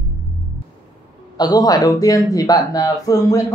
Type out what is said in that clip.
Ở câu hỏi đầu tiên thì bạn Phương Nguyễn.